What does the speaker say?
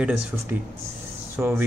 is 50. So we